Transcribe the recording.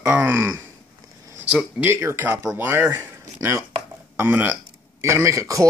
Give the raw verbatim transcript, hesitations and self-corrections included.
Um, so get your copper wire. Now, I'm gonna, you gotta make a coil.